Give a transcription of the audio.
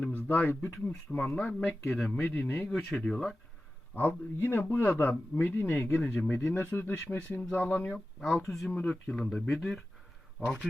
Dahil bütün Müslümanlar Mekke'den Medine'ye göç ediyorlar. Yine burada Medine'ye gelince Medine Sözleşmesi imzalanıyor. 624 yılında Bedir,